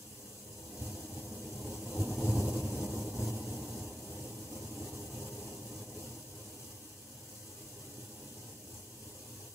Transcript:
(no speech)